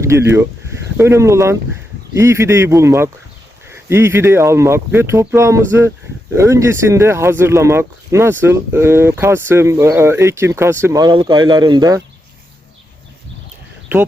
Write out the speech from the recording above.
Geliyor. Önemli olan iyi fideyi bulmak, iyi fideyi almak ve toprağımızı öncesinde hazırlamak. Nasıl? Kasım, Ekim, Kasım, Aralık aylarında.